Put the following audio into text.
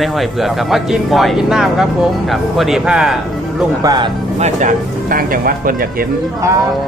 นายฮ้อยเผือกครับ มากินข้าวกินน้ำครับผม ครับ พอดีพาลุงป้ามาจากต่างจังหวัด เพิ่นอยากเห็น ครับ